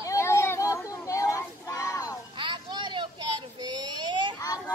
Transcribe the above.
Eu levanto o meu astral. Agora eu quero ver.